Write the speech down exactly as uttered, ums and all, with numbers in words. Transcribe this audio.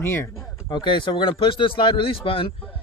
Here. Okay, so we're gonna push this slide release button.